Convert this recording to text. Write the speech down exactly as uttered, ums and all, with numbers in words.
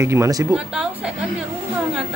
Gimana sih, Bu? Nggak tahu, saya kan di rumah, nggak.